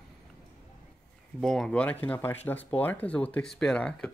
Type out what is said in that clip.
Bom, agora aqui na parte das portas eu vou ter que esperar, que eu